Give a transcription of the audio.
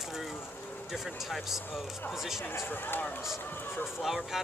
Through different types of positionings for arms for flower patterns.